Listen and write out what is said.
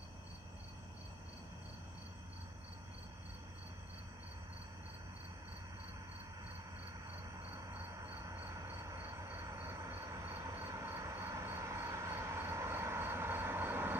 (no speech)